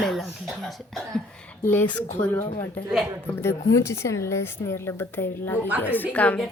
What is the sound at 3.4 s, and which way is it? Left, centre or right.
A woman's voice, left.